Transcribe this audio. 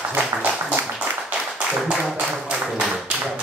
So who got the other mic over there? Who got